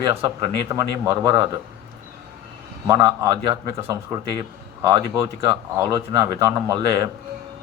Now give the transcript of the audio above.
వ్యాస ప్రణీతమని మరువరాదు. మన ఆధ్యాత్మిక సంస్కృతి, ఆదిభౌతిక ఆలోచన విధానం వల్లే.